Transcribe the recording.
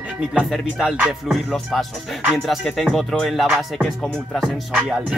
Mi placer vital de fluir los pasos, mientras que tengo otro en la base que es como ultrasensorial.